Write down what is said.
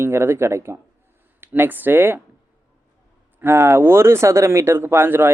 அப்படிங்கிறது கிடைக்கும். நெக்ஸ்ட்டு ஒரு சதுர மீட்டருக்கு 15 ரூபாய்.